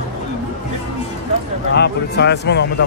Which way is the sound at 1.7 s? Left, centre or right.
Left.